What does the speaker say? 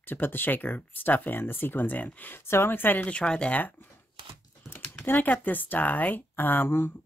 to put the shaker stuff in, the sequins in. So I'm excited to try that. Then I got this die.